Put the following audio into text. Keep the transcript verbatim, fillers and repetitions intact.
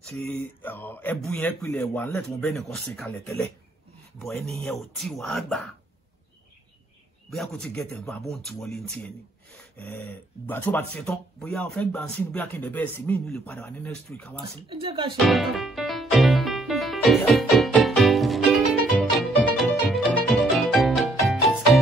Ṣe ẹbu yẹn pilẹ̀ wà nílẹ̀ tí wọ́n bẹ́ẹ̀ nìkan ṣe kalẹ̀ tẹ́lẹ̀, bọ̀ ẹni yẹn ò tí wàá gbà, bóyá kò tí gẹ̀tẹ̀ gbọ́n àbóhùn ti wọlé ní tiẹ̀ ni. Gbà tó bá ti ṣe tán, bóyá o fẹ́ gbà ń sínú, bóyá kí n dẹ̀ bẹ́ẹ̀ sí mí ní lè padà wá ní next week àwa sí. Ẹ jẹ́ ká ṣe lọ́tọ̀.